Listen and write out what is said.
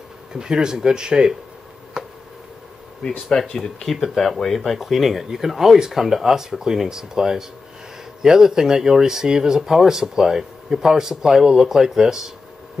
Computer's in good shape. We expect you to keep it that way by cleaning it. You can always come to us for cleaning supplies. The other thing that you'll receive is a power supply. Your power supply will look like this.